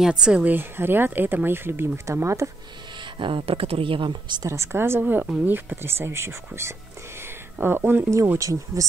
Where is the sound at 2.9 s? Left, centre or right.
Right.